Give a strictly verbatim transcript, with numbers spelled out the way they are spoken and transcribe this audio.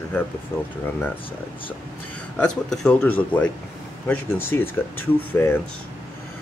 HEPA filter on that side. So that's what the filters look like. As you can see, it's got two fans.